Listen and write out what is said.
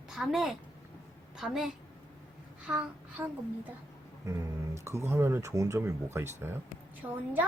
밤에 한 겁니다. 그거 하면은 좋은 점이 뭐가 있어요? 저 혼자?